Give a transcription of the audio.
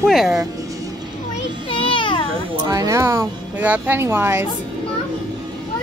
Where? Right there. I know. We got Pennywise. Mommy.